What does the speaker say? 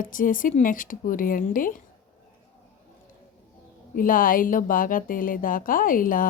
వచ్చేసి నెక్స్ట్ పూరి అండి. ఇలా ఆయిల్లో బాగా తేలేదాకా ఇలా.